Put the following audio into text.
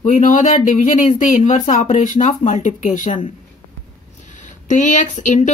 We know that division is the inverse operation of multiplication. 3x into